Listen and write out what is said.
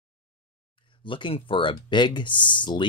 Looking for a big, sleek